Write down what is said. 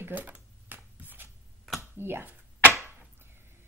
Good. Yeah.